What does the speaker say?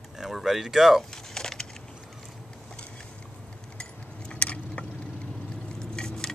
And we're ready to go.